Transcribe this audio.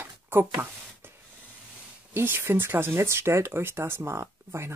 Guckt mal. Ich find's klasse. Und jetzt stellt euch das mal Weihnachten.